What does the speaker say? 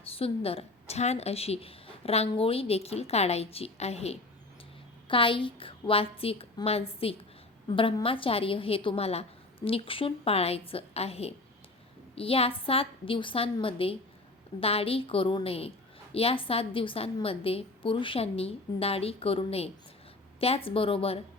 सुंदर छान अशी रांगोळी देखील काढायची आहे. कायिक, वाचिक, मानसिक ब्रह्मचर्य हे तुम्हाला निक्षून पाळायचं आहे. या 7 दिवसांमध्ये दाढी करू नये. या 7 दिवसांमध्ये पुरुषांनी दाढी करू नये. त्याचबरोबर.